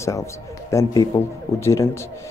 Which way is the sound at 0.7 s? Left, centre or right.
Centre.